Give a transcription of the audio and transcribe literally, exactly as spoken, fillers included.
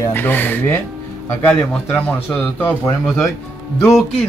Andó muy bien. Acá le mostramos nosotros todo, ponemos hoy Duki.